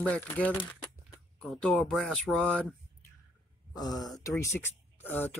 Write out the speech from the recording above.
Back together. Gonna throw a brass rod, 3